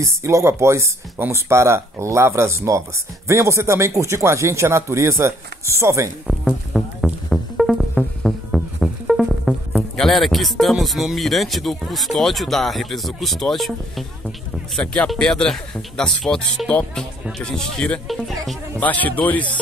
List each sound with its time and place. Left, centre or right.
0.0 s speech: right
6.7 s music: centre
9.9 s speech: centre